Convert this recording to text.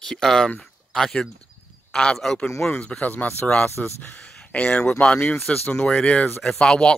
I have open wounds because of my psoriasis. And with my immune system the way it is, if I walk